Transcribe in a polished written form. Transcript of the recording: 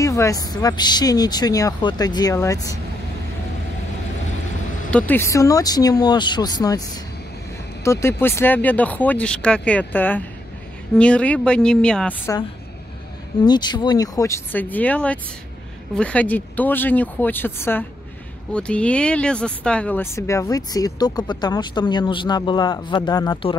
Вообще ничего не охота делать. То ты всю ночь не можешь уснуть, то ты после обеда ходишь как это, ни рыба, ни мясо. Ничего не хочется делать, выходить тоже не хочется. Вот еле заставила себя выйти, и только потому, что мне нужна была вода натуральная.